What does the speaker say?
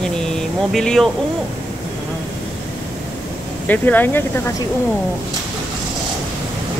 Ini Mobilio ungu. Devil Eye-nya kita kasih ungu.